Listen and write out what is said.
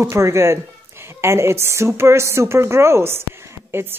Super good. And it's super, super gross. It's